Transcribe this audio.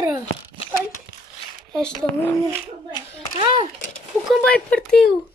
Ai, esta linha. Ah, o comboio partiu.